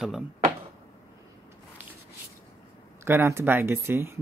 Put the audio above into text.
Garanti belgesi.